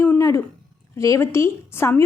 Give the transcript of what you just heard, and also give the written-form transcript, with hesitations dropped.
ఉన్నాడు. రేవతి.